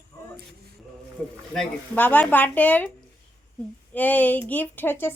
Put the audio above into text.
বাবার বার্থডে এই গিফট হচ্ছে।